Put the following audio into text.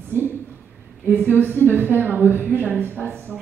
Ici. Et c'est aussi de faire un refuge, un espace sans